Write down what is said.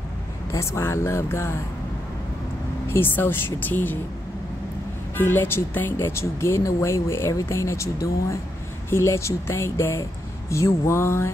That's why I love God. He's so strategic. He let you think that you getting away with everything that you're doing. He let you think that you won.